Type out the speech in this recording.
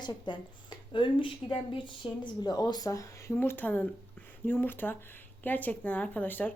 Gerçekten ölmüş giden bir çiçeğiniz bile olsa yumurta gerçekten arkadaşlar.